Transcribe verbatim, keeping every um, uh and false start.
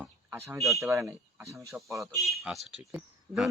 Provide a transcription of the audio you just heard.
আসামি ধরতে পারে নাই, আসামি সব পলাতক। আচ্ছা, ঠিক।